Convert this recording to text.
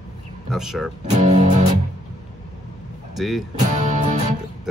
F sharp, D,